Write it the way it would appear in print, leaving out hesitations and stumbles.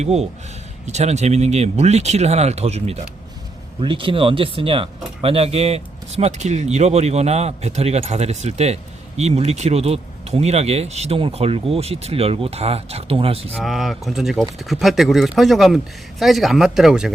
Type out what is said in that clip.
그리고 이 차는 재밌는 게 물리키를 하나를 더 줍니다. 물리키는 언제 쓰냐? 만약에 스마트키를 잃어버리거나 배터리가 다 닳았을 때 이 물리키로도 동일하게 시동을 걸고 시트를 열고 다 작동을 할 수 있습니다. 아, 건전지가 없을 때 급할 때. 그리고 편의점 가면 사이즈가 안 맞더라고 제가.